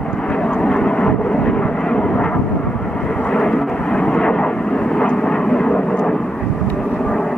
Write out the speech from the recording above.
(no speech)